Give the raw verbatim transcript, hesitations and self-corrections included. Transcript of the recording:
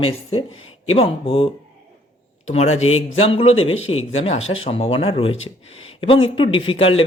এসছে এবং তোমরা যে এক্সামগুলো দেবে সেই এক্সামে আসার সম্ভাবনা রয়েছে এবং একটু ডিফিকাল্ট।